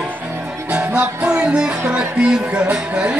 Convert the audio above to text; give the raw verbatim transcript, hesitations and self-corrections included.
На пыльных тропинках.